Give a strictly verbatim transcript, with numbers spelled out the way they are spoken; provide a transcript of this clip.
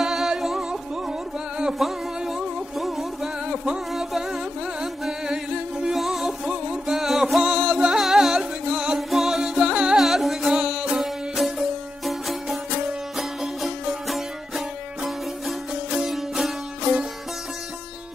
Yoxdur vəfa, yoxdur vəfa, bə mən neylim yoxdur vəfa, dərdin alım, oy dərdin alım.